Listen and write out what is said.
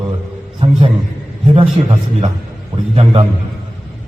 상생 협약식을 갖습니다. 우리 이장단.